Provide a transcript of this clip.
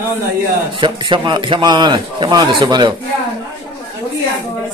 Chama a Ana, seu Manel.